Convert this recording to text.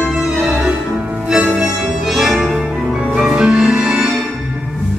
(no speech)